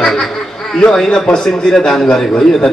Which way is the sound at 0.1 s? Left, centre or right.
Centre.